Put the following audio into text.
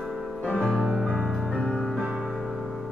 (no speech)